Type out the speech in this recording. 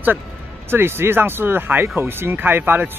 镇，这里实际上是海口新开发的区。